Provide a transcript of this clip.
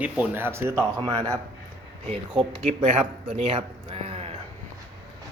ญี่ปุ่นนะครับ ซื้อต่อเข้ามานะครับ เพจครบกิฟเลยครับตัวนี้ครับ